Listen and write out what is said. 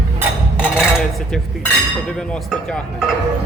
Намагається тягти, 190 тягне.